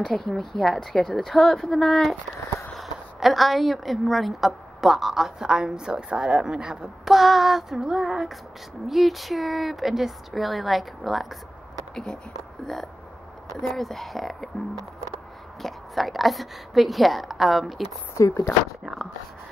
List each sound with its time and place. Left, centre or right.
0.0 s a woman's voice: centre
11.9 s speech: centre
13.5 s a woman's voice: centre
15.6 s a woman's voice: centre
18.1 s speech: left